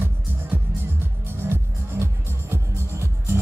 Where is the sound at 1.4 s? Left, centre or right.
Right.